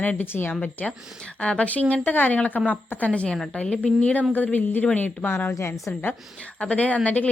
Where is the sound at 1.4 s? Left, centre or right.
Left.